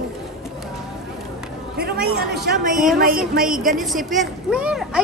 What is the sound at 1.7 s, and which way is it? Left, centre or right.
A woman's voice, right.